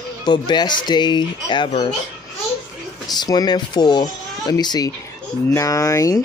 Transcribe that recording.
But best day ever. Swimming for, let me see, 9.